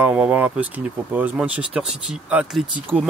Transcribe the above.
On va voir un peu ce qu'il nous propose. Manchester City, Atlético.